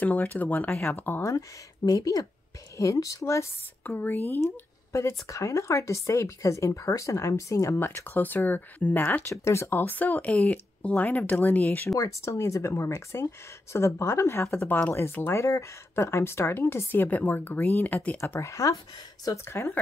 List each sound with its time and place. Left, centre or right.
0.0 s speech: left
1.9 s speech: left
2.8 s speech: left
3.8 s speech: left
4.5 s speech: left
9.3 s speech: left
9.7 s speech: left
12.0 s speech: left
14.7 s speech: left
15.3 s speech: left
18.4 s speech: left